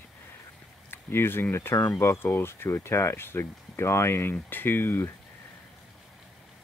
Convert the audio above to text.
Using the turnbuckles to attach the guying to